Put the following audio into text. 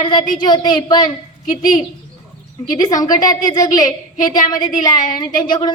जातीचे होते, पण किती किती संकटात ते जगले हे त्यामध्ये दिलं आहे आणि त्यांच्याकडून.